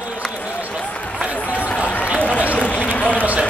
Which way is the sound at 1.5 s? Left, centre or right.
Left.